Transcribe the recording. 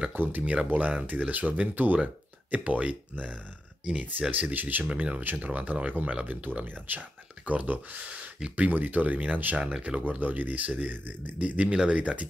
Racconti mirabolanti delle sue avventure e poi inizia il 16 dicembre 1999 con me l'avventura Milan Channel. Ricordo il primo editore di Milan Channel che lo guardò e gli disse: dimmi la verità, ti